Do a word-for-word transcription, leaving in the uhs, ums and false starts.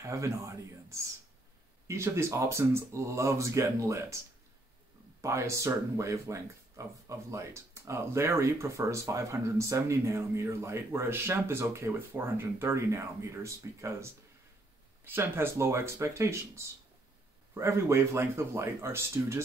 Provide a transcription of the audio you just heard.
Have an audience. Each of these opsins loves getting lit by a certain wavelength of, of light. Uh, Larry prefers five hundred seventy nanometer light, whereas Shemp is okay with four hundred thirty nanometers because Shemp has low expectations. For every wavelength of light, our stooges